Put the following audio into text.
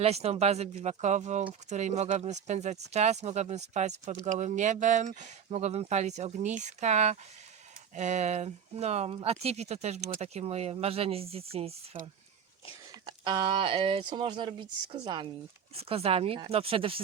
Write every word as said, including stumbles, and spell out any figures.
Leśną bazę biwakową, w której mogłabym spędzać czas, mogłabym spać pod gołym niebem, mogłabym palić ogniska. E, No, a tipi to też było takie moje marzenie z dzieciństwa. A e, co można robić z kozami? Z kozami? Tak. No przede wszystkim.